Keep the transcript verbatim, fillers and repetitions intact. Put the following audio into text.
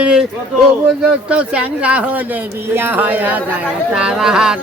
উপযুক্ত চ্যাংরা হলে বিয়া হয়ে যায় তারা।